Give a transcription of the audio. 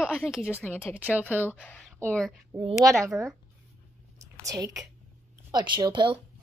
I think you just need to take a chill pill or whatever. Take a chill pill.